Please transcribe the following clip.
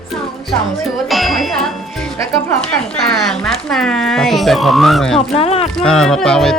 สองชุด แล้วก็ prop ต่างๆ มากมาย ถูกใจ prop มากเลย prop น่ารักมาก ป้าไว้